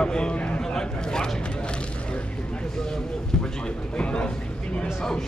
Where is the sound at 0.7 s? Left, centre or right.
Centre.